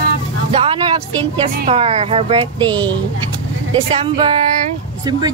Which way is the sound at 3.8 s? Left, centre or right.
Centre.